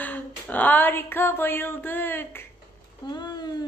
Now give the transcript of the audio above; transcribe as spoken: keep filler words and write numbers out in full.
Harika, bayıldık. Hmm.